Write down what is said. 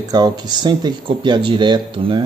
Decalque sem ter que copiar direto, né?